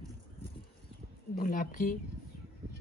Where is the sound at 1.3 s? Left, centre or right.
Left.